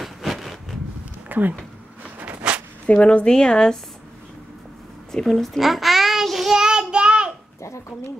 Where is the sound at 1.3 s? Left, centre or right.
Right.